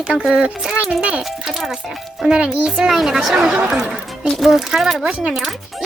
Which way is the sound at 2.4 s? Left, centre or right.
Right.